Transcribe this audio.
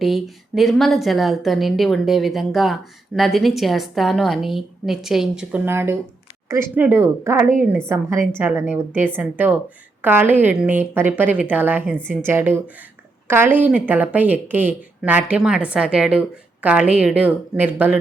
నిర్మల జలాలతో నిండి ఉండే విధంగా నదిని చేస్తాను అని నిశ్చయించుకున్నాడు. కృష్ణుడు కాళీయుడిని సంహరించాలనే ఉద్దేశంతో కాళీయుడిని పరిపరి విధాలా హింసించాడు. కాళీయుని తలపై ఎక్కి నాట్యమాడసాగాడు. కాళీయుడు నిర్బలుడు.